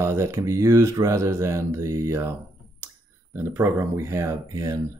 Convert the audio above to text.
that can be used rather than the program we have in